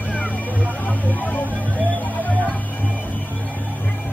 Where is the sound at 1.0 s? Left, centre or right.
Left.